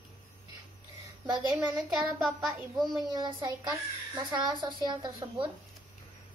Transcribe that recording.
Bagaimana cara Bapak Ibu menyelesaikan masalah sosial tersebut?